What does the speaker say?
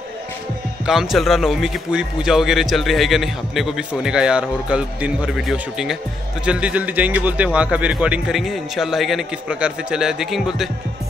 काम चल रहा, नवमी की पूरी पूजा वगैरह चल रही है क्या नहीं। अपने को भी सोने का यार, और कल दिन भर वीडियो शूटिंग है, तो जल्दी जल्दी जाएंगे बोलते हैं, वहाँ का भी रिकॉर्डिंग करेंगे इंशाल्लाह, है क्या नहीं। किस प्रकार से चले देखेंगे बोलते।